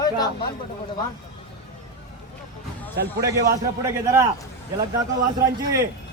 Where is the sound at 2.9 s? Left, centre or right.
Right.